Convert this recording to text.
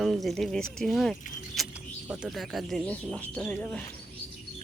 যদি বৃষ্টি হয় কত টাকার জিনিস নষ্ট হয়ে যাবে।